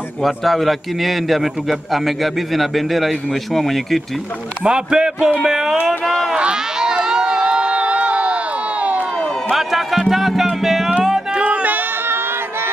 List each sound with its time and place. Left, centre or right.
0.2 s a man's voice: centre
4.6 s a man's voice: centre
6.3 s run: centre
7.1 s crowd: centre
9.5 s music: centre
11.3 s music: right